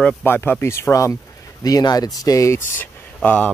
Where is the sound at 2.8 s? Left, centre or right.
Centre.